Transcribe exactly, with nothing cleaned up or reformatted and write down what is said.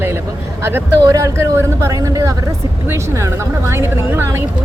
അപ്പം അകത്ത് ഓരോ ആൾക്കാർ ഓരോന്ന് പറയുന്നുണ്ടെങ്കിൽ അത് അവരുടെ സിറ്റുവേഷൻ ആണ്. നമ്മുടെ വായന ഇപ്പം നിങ്ങളാണെങ്കിൽ.